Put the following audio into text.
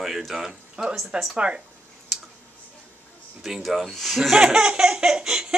You're done. What was the best part? Being done.